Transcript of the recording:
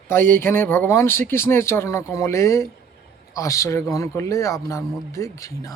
তাই এইখানে ভগবান শ্রীকৃষ্ণের চরণকমলে আশ্রয় গ্রহণ করলে আপনার মধ্যে ঘৃণা।